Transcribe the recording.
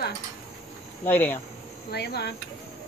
Lay down. Lay along.